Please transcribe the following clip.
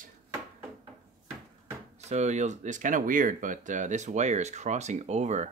So it's kind of weird, but this wire is crossing over.